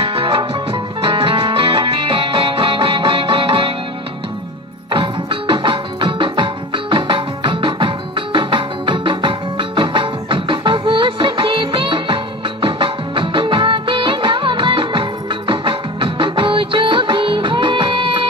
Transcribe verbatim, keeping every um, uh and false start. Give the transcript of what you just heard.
अब उसके बिन लागे ना मन, वो जोगी है।